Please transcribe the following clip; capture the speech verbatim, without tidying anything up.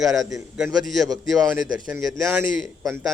घरातील गणपतीचे भक्तिभावाने दर्शन घेतले आणि पंतां.